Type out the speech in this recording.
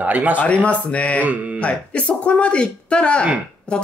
ありますね。ありますね。はい。で、そこまで行ったら、例